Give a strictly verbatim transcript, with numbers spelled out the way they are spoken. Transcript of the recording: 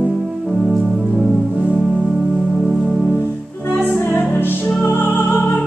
Blessed assurance.